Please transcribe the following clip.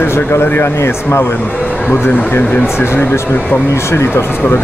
Że galeria nie jest małym budynkiem, więc jeżeli byśmy pomniejszyli to wszystko do